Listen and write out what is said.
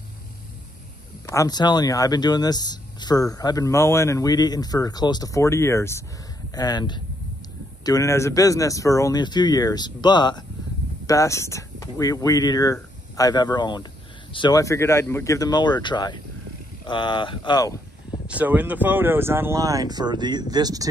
I'm telling you, I've been doing this for, I've been mowing and weed eating for close to 40 years and doing it as a business for only a few years, but best weed eater I've ever owned. So I figured I'd give the mower a try. So in the photos online for this particular